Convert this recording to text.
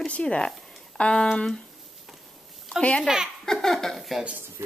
To see that. Hey, Ender. Cat just appeared.